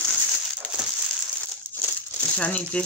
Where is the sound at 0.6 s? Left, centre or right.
Left.